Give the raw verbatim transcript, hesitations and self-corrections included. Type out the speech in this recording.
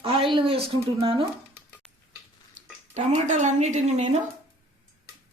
ఆయిల్ని వేసుకుంటున్నాను. టమాటాలన్నిటిని నేను.